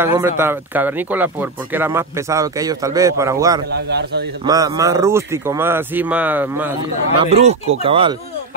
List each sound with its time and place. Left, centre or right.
0.0 s speech: centre
3.7 s a man's voice: right
4.5 s speech: centre
7.2 s speech: centre